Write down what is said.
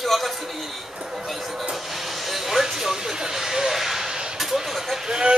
若槻の家に保管してたの。で、俺ん家に置いといたんだけど、妹が帰ってきて。